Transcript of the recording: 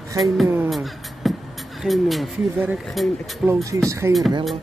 Geen vuurwerk, geen explosies, geen rellen.